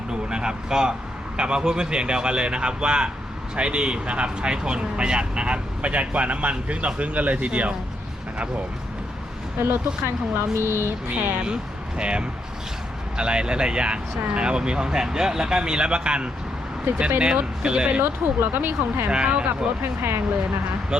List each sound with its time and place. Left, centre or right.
0.1 s speech: right
10.3 s speech: right
11.1 s speech: right
18.0 s speech: right
19.1 s speech: right
19.8 s speech: right
20.9 s speech: right